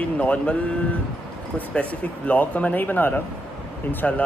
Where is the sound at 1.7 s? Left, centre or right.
Left.